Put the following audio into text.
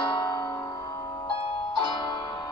(no speech)